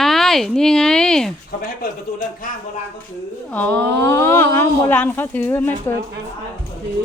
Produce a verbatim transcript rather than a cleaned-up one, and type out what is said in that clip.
นี่ไง เขาไม่ให้เปิดประตูด้านข้างโบราณเขาถือ อ๋อเอาโบราณเขาถือไม่เปิด ถือ